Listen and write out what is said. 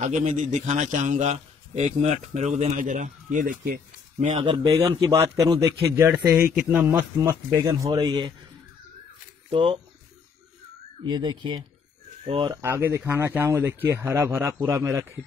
आगे मैं दिखाना चाहूँगा, एक मिनट में रोक देना जरा। ये देखिए, मैं अगर बैगन की बात करूं, देखिए जड़ से ही कितना मस्त मस्त बैगन हो रही है। तो ये देखिए, और आगे दिखाना चाहूँगा, देखिए हरा भरा पूरा मेरा।